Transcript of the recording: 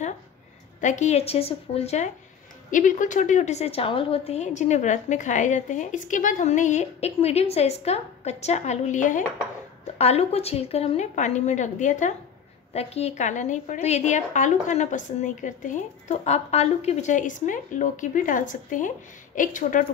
ताकि ये अच्छे से फूल जाए। ये बिल्कुल छोटे छोटे से चावल होते हैं जिन्हें व्रत में खाए जाते हैं। इसके बाद हमने ये एक मीडियम साइज़ का कच्चा आलू लिया है। तो आलू को छीलकर हमने पानी में रख दिया था ताकि ये काला नहीं पड़े। तो यदि आप आलू खाना पसंद नहीं करते हैं तो आप आलू की बजाय इसमें लौकी भी डाल सकते हैं। एक छोटा।